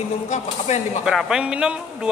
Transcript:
Minum apa? Apa yang dimakan? Berapa yang minum?